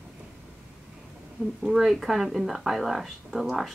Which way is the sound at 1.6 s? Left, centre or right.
Centre.